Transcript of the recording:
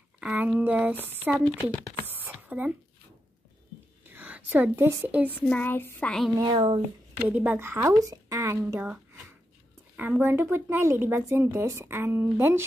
And some treats for them. So this is my final ladybug house, and I'm going to put my ladybugs in this and then